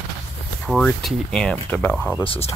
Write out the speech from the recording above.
Pretty amped about how this is